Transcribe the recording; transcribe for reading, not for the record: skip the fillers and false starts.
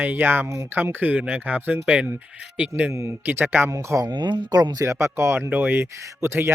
ยามค่ำคืนนะครับ ซึ่งเป็นอีกหนึ่งกิจกรรมของกรมศิลปากรโดยอุทยาน